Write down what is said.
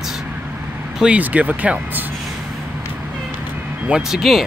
Please give accounts. Once again,